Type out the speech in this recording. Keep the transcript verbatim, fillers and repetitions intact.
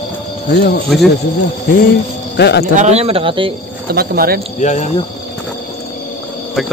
Ayo, Mas. Eh, kayak ada. Ini arahnya mendekati tempat kemarin. Iya, iya, yuk.